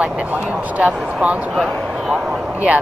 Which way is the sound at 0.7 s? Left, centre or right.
Centre.